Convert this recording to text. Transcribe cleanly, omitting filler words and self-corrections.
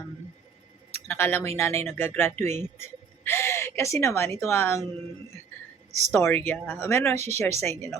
Nakala mo yung nanay nag-graduate. Kasi naman, ito nga ang storya. Meron akong share sa inyo, no?